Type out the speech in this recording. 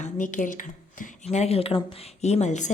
നീ കേൾക്കണം. എങ്ങനെ കേൾക്കണം? ഈ മത്സരം.